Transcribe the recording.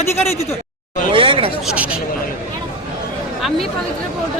अधिकारी आहे तिथं. आम्ही पवित्र पोर्टल.